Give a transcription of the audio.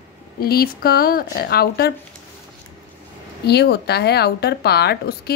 Leaf का outer ये होता है, आउटर पार्ट, उसके।